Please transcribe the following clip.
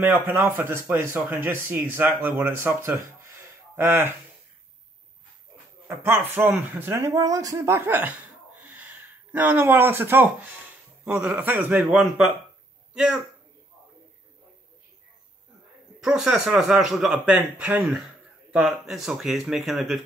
Up an alpha display so I can just see exactly what it's up to. Apart from, is there any wirelinks in the back of it? No, no wirelinks at all. Well, I think there's maybe one, but yeah. Processor has actually got a bent pin, but it's okay, it's making a good